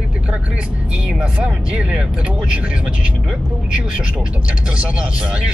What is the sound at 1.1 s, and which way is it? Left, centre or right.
Speech, centre.